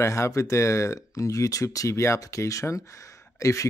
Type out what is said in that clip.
I have with the YouTube TV application. If you